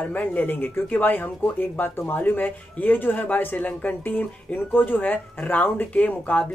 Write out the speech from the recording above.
ले लेंगे, क्योंकि भाई हमको एक बात तो मालूम है, ये जो है भाई श्रीलंकन टीम, इनको जो है राउंड के मुकाबले।